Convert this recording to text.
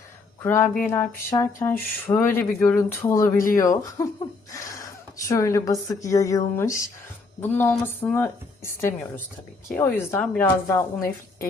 Kurabiyeler pişerken şöyle bir görüntü olabiliyor. Şöyle basık yayılmış. Bunun olmasını istemiyoruz tabii ki. O yüzden biraz daha un.